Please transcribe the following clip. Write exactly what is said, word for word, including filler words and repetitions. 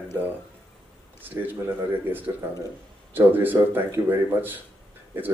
And stage மேலே நிறைய guest இருக்காங்க. Chowdhury sir, thank you very much. It's.